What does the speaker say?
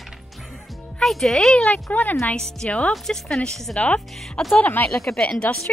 I do, like, what a nice job. Just finishes it off. I thought it might look a bit industrial.